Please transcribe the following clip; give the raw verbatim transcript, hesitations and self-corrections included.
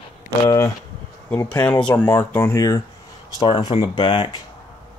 Uh, little panels are marked on here, starting from the back.